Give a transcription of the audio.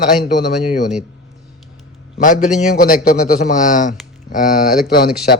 Nakahinto naman yung unit. Mabili nyo yung connector na to sa mga electronic shop.